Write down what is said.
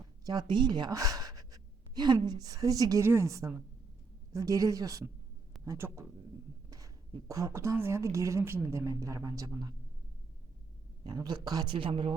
Ya değil ya. Yani sadece geriyor insanı. Geriliyorsun. Yani çok korkudan ziyade gerilim filmi demeliler bence buna. Yani burada katilden böyle.